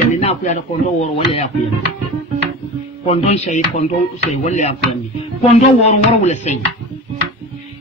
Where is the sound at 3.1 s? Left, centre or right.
Left.